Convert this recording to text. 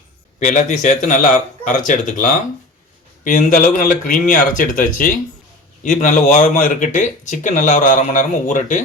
இப்போ எல்லாத்தையும் சேர்த்து நல்லா அரைச்சி எடுத்துக்கலாம். இப்போ இந்த அளவுக்கு நல்லா க்ரீமியாக அரைச்சி எடுத்தாச்சு. இது இப்போ நல்லா ஓரமாக இருக்கட்டு. சிக்கன் நல்லா ஒரு அரை மணி நேரமாக ஊறட்டு.